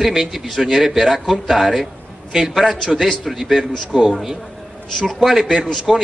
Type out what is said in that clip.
Altrimenti bisognerebbe raccontare che il braccio destro di Berlusconi, sul quale Berlusconi